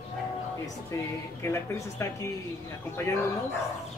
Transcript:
Que la actriz está aquí acompañándonos.